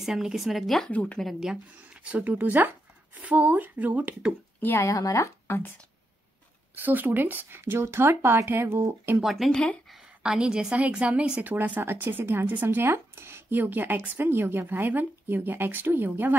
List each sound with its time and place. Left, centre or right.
0.0 s speech: centre
0.8 s speech: centre
2.0 s speech: right
4.6 s speech: left
4.8 s speech: left
6.7 s speech: right
9.2 s speech: centre
9.5 s speech: centre
10.2 s a woman's voice: centre
11.4 s speech: right